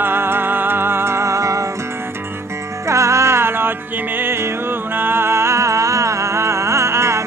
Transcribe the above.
Ca l'occhi mei 'un